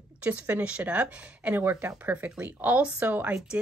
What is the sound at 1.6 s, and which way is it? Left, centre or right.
Speech, right.